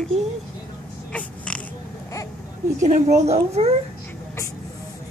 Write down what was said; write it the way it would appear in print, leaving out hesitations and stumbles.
You gonna roll over?